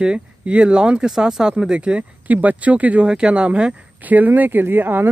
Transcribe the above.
ये लॉन के साथ साथ में देखें कि बच्चों के जो है क्या नाम है खेलने के लिए आनंद।